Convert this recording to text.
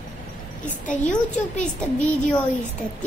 Is the YouTube is the video is the.